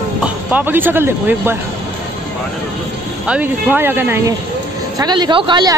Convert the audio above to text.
पापा की शक्ल देखो एक बार, अभी वहाँ जाकर नहाएंगे। शक्ल दिखाओ, काले।